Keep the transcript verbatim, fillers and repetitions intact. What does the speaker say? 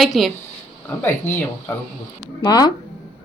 Bike নিয়ে? আমি bike নিয়ে যাবো ঠাকুরপুকুর। মা।